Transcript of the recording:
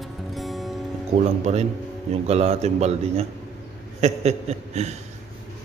Kulang pa rin yung kalahating balde niya.